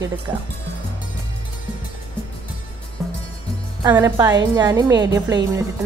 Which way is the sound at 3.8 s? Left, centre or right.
Centre.